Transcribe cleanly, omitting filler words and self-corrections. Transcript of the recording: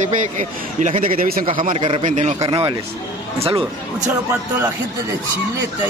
Y la gente que te ha visto en Cajamarca de repente en los carnavales. Un saludo. Un saludo para toda la gente de Chileta.